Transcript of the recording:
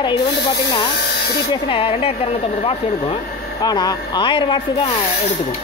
இது வந்து பார்த்திங்கன்னா 3 பேஸ்னா 2250 வாட்ஸ் எடுக்கும். ஆனால் 1000 வாட்ஸ் தான் எடுத்துக்கும்.